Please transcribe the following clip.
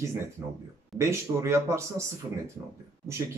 netin oluyor. 5 doğru yaparsan 0 netin oluyor. Bu şekilde.